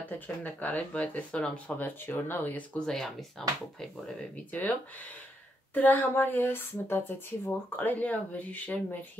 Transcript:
Թե չեմ նկարել, բայց այսօր ամսվա վերջի օրն է ու ես կուզեի ամիսը ամփոփել որևէ վիդեոյով։ Դրա համար ես մտածեցի, որ կարելի է վերհիշել մեր։